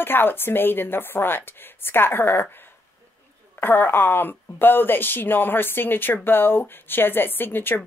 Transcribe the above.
Look how it's made in the front. It's got her bow that she knows, her signature bow. She has that signature.